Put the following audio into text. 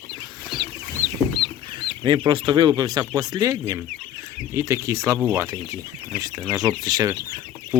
Він просто вилупився последнім і такий слабуватенький. Бачите, на жопці ще.